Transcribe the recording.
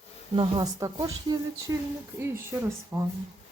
На газ також є лічильник і ще раз ванна.